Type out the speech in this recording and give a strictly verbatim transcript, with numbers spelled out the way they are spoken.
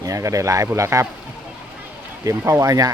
เนี่ยก็ได้หลายพุ่นละครับ เตรียมเผาอาญะ